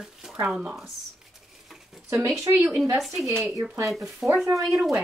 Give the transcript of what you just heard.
Crown loss. So make sure you investigate your plant before throwing it away.